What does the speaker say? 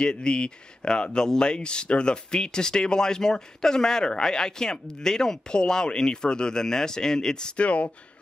Get the legs or the feet to stabilize more. Doesn't matter. I can't, they don't pull out any further than this, and it's still